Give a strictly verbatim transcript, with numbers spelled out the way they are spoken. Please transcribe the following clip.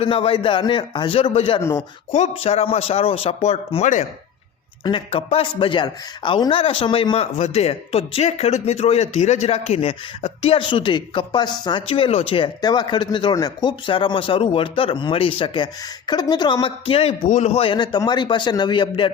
વાયદા અને હાજર બજારનો ખૂબ સારામાં સારો સપોર્ટ મળે અને કપાસ બજાર આવનારા સમયમાં વધે, તો જે ખેડૂત મિત્રોએ ધીરજ રાખીને અત્યાર સુધી કપાસ સાચવેલો છે તેવા ખેડૂત મિત્રોને ખૂબ સારામાં સારું વળતર મળી શકે. ખેડૂત મિત્રો, આમાં ક્યાંય ભૂલ હોય અને તમારી પાસે નવી અપડેટ.